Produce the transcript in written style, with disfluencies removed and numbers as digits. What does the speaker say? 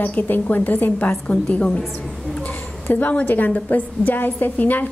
Que te encuentres en paz contigo mismo. Entonces vamos llegando pues ya a este final.